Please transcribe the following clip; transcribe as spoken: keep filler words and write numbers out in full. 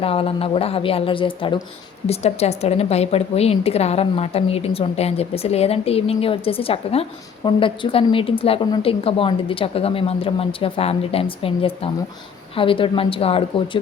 రావాలన్నా కూడా హవి అల్లరి చేస్తాడు, డిస్టర్బ్ చేస్తాడని భయపడిపోయి ఇంటికి రారనమాట, మీటింగ్స్ ఉంటాయని చెప్పేసి. లేదంటే ఈవినింగే వచ్చేసి చక్కగా ఉండొచ్చు. కానీ మీటింగ్స్ లేకుండా ఉంటే ఇంకా బాగుంటుంది. చక్కగా మేమందరం మంచిగా family time spend చేస్తాము, హవితోటి మంచిగా ఆడుకోవచ్చు.